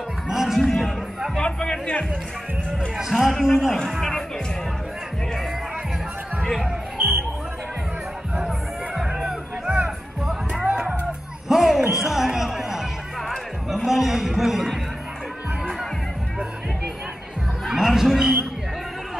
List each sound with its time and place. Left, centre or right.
0.3 s music: centre
0.7 s speech: centre
1.3 s speech: centre
3.0 s speech: centre
6.5 s music: centre
8.4 s music: centre
10.7 s music: centre
11.4 s music: centre
13.8 s a sound: centre
17.6 s a sound: centre